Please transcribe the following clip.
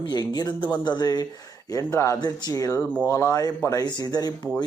எங்கிருந்து வந்தது என்ற அதிர்ச்சியில் முகலாயப் படை சிதறிப்போய்.